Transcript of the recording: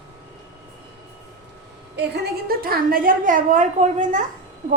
এখানে কিন্তু ঠান্ডা জল ব্যবহার করবে না।